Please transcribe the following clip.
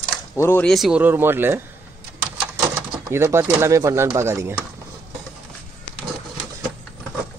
ஒரு ஒரு ஏசி ஒரு ஒரு மாடலு. இதை பார்த்து எல்லாமே பண்ணலான்னு பார்க்காதீங்க.